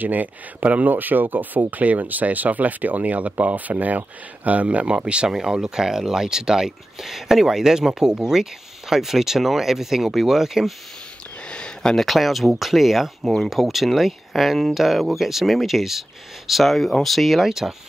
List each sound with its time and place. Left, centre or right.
0.0 s speech: right; by 10.7 s centre
11.4 s speech: centre